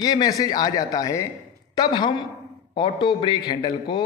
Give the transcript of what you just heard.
ये मैसेज आ जाता है, तब हम auto brake handle को।